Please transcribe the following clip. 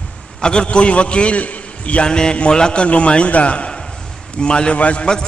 अगर कोई वकील यानी मौला का नुमाइंदा माल वाजिबत।